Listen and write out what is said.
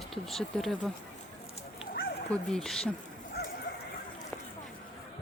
Тут вже дерева побільше.